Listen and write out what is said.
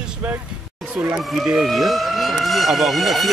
Nicht so lang wie der hier, aber 104.